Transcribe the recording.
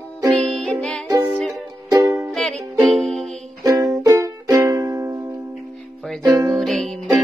Be an answer, let it be. For though they may.